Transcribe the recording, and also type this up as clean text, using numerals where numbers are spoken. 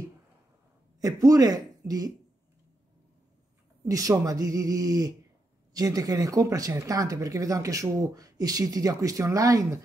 Eppure insomma, di gente che ne compra ce n'è tante, perché vedo anche sui siti di acquisti online.